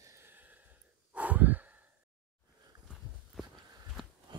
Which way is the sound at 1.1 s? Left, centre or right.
Right.